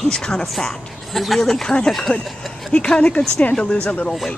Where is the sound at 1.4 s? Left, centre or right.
Centre.